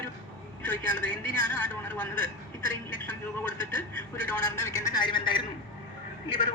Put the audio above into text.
ചോദിക്കാനുള്ളത്, എന്തിനാണ് ആ ഡോണർ വന്നത്? ഇത്രയും ലക്ഷം രൂപ കൊടുത്തിട്ട് ഒരു ഡോണറിനെ വെക്കേണ്ട കാര്യം എന്തായിരുന്നു? ലിവർ.